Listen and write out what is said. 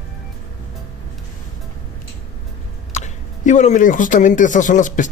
Y bueno, miren, justamente estas son las pestañas.